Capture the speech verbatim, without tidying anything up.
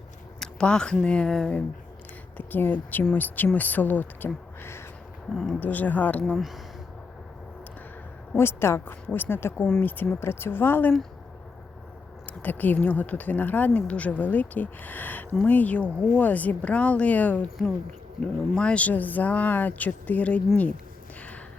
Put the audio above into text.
Пахне таке чимось, чимось солодким. М, Дуже гарно. Ось так. Ось на такому місці ми працювали. Такий в нього тут виноградник, дуже великий. Ми його зібрали, ну, майже за чотири дні.